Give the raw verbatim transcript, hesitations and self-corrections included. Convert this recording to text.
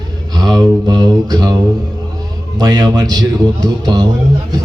How মাউ খাও, মাইয়া মানুষের গন্ধ পাও।